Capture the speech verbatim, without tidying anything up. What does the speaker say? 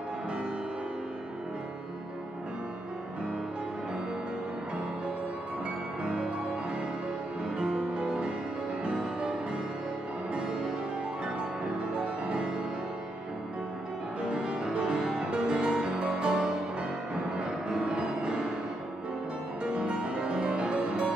(no speech)